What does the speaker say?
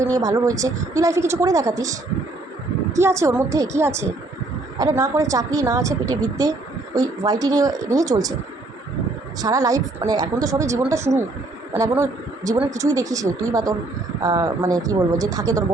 নিয়ে ভালো রয়েছে, তুই লাইফে কিছু করে দেখাতিস। কী আছে ওর মধ্যে, কী আছে? একটা না করে চাকরি, না আছে পেটে বিদ্যে, ওই ওয়াইটি নিয়ে নিয়ে চলছে সারা লাইফ। মানে এখন তো সবে জীবনটা শুরু, মানে এখনও জীবনের কিছুই দেখিসনি তুই বা তোর মানে কী বলবো যে থাকে তোর।